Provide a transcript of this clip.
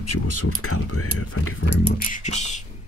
Your sort of caliber here. Thank you very much. Just.